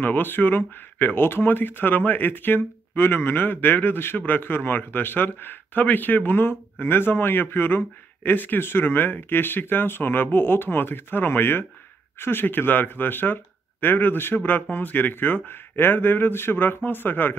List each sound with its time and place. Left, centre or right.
0.0 s speech: left